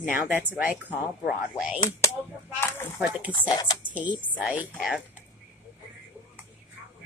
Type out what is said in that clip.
Now that's what I call Broadway. And for the cassettes and tapes, I have.